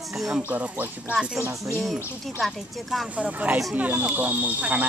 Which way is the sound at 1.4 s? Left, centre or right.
Right.